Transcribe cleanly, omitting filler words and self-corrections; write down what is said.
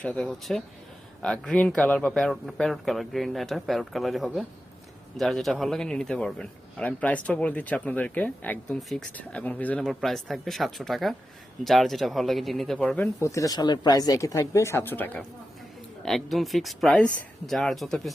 সাথে হচ্ছে green colour বা parrot colour, green এটা প্যারট কালারই হবে। যার যেটা ভালো লাগে নিয়ে নিতে পারবেন। আর আমি প্রাইসটাও বলে দিচ্ছি আপনাদেরকে, একদম ফিক্সড এবং রিজনেবল প্রাইস থাকবে 700 টাকা। যার যেটা ভালো লাগে নিয়ে নিতে পারবেন। প্রতিটা শালের প্রাইস একই থাকবে 700 টাকা, একদম ফিক্সড প্রাইস। যার যত পিস।